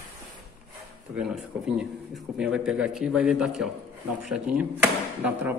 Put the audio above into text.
Tá vendo a escovinha? A escovinha vai pegar aqui e vai ver daqui, ó. Dá uma puxadinha, dá uma travada.